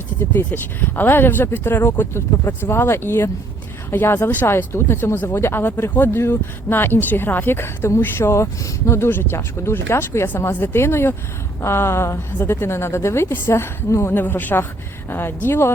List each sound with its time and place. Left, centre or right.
0.3 s speech: left
14.2 s speech: left